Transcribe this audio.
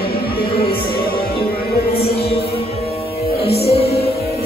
Because you were message. Instead.